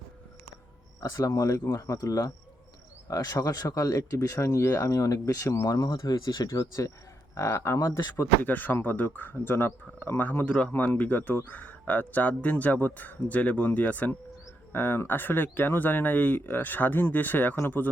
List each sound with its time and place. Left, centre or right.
1.0 s speech: left
7.3 s speech: left
8.4 s speech: left
14.7 s speech: left